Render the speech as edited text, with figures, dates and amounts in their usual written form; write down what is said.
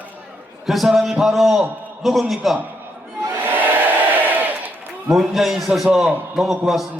그 사람이 바로 누굽니까? 문재인 있어서 너무 고맙습니다.